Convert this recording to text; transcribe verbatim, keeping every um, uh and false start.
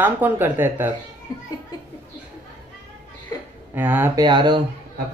काम कौन करता है तब? यहाँ पे आरो।